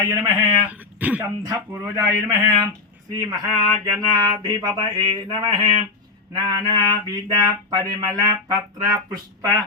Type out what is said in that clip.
నమః. స్కంధపురుజాయ నమః. శ్రీ మహాగణాధిపతయే నమః. నానావిధ పరిమళ పత్ర పుష్ప.